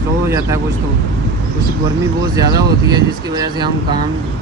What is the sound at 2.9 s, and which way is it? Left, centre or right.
Speech, centre.